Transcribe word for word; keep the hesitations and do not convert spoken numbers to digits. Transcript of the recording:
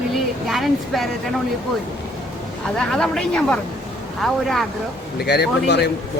ഞാൻ ഇൻസ്പയർ ചെയ്തിട്ടാണ് ഒളിയിൽ പോയത്. അത് അതവിടെയും ഞാൻ പറഞ്ഞു, ആ ഒരു ആഗ്രഹം. പുള്ളിക്കാരി എപ്പോഴും പറയും.